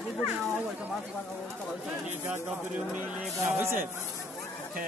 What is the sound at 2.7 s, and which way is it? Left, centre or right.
Speech, centre.